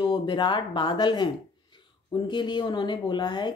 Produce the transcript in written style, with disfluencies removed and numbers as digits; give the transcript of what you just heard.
जो विराट बादल हैं उनके लिए उन्होंने बोला है।